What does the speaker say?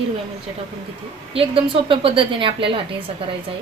हिरव्या मिरच्या टाकून घेते. एकदम सोप्या पद्धतीने आपल्याला हा ठेचा करायचा आहे.